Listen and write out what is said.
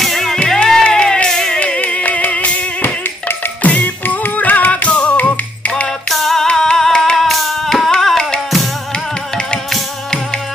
Tripura গো মাতা।